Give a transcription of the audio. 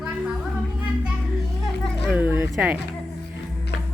เออ ใช่